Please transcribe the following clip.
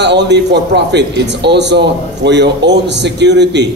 Not only for profit, it's also for your own security.